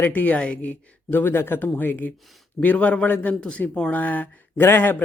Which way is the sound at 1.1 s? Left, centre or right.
Left.